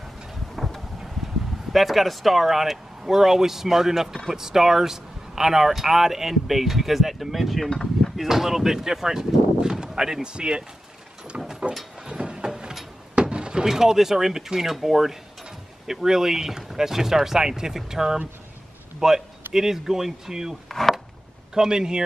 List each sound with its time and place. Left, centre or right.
0.6 s wind: centre
1.7 s speech: centre
10.2 s speech: right
11.3 s a sound: right
12.1 s a sound: right
13.7 s speech: centre
20.6 s speech: centre
21.5 s speech: right